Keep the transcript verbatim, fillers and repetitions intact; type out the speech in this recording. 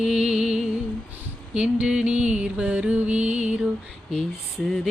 என்று நீர் வருவீரோ இயேசு.